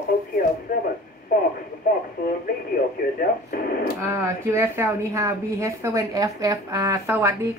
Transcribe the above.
Hotel 7 Fox Fox Radio QSL. QSL นี่ฮะ BH7FFR สวัสดี。